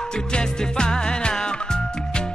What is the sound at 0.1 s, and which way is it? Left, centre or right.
Music, centre.